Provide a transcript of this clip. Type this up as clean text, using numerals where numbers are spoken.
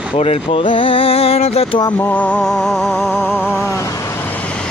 Por el poder de tu amor.